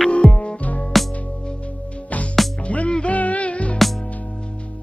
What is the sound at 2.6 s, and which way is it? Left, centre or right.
Music, left.